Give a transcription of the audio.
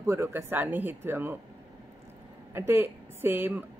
పూర్వక సాన్నిహిత్యము అంటే సేమ్.